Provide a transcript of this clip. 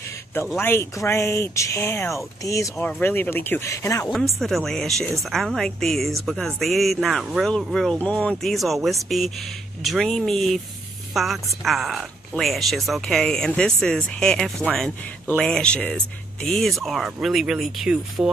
The light gray, chill. These are really, really cute. And I comes to the lashes, I like these because they not real, real long. These are wispy, dreamy fox eye lashes, okay? And this is half length lashes. These are really, really cute.